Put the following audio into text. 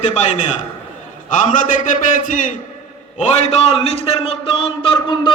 পাই না। আমরা দেখতে পেয়েছি ওই দল নিজেদের মধ্যে অন্তর্কুন্দল।